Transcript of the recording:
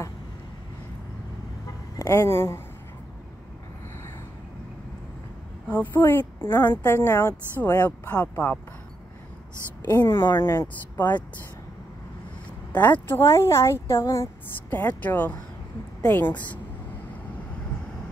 And hopefully nothing else will pop up in mornings, but that's why I don't schedule things.